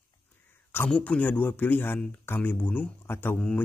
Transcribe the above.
Kamu punya dua pilihan, kami bunuh atau.